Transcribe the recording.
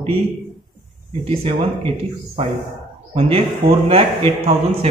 40, 87, 85 म्हणजे 4,08,000.